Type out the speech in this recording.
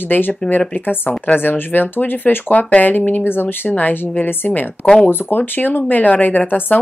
desde a primeira aplicação, trazendo juventude e frescor à pele, minimizando os sinais de envelhecimento. Com o uso contínuo, melhora a hidratação.